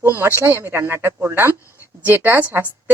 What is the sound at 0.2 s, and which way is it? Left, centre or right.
Speech, right.